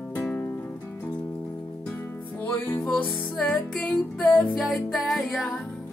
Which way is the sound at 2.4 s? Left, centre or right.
Left.